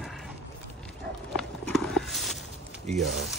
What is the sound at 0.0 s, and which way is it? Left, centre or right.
Horse, centre.